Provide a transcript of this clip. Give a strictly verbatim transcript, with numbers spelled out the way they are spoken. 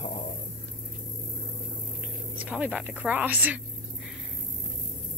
He's probably about to cross.